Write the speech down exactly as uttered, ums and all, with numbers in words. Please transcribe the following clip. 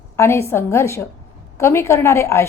आणि संघर्ष कमी करणारे.